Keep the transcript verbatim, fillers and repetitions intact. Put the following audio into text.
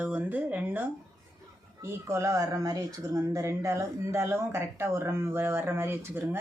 வந்து ரெண்டும் ஈக்குவலாக வர்ற மாதிரி வச்சுக்கிறோங்க. இந்த ரெண்டு அளவு இந்த அளவும் கரெக்டாக வர்ற வர்ற மாதிரி வச்சுக்கிறோங்க.